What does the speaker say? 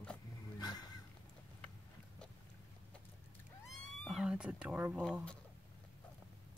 Oh, it's adorable.